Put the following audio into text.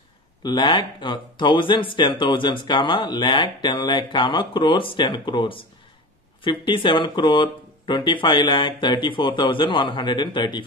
Lakh, thousands 10 thousands comma lakh 10 lakh comma crores 10 crores. 57 crore 25 lakh 34,134.